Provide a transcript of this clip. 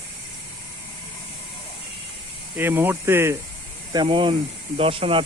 এই মুহূর্তে তেমন দর্শনার্থী।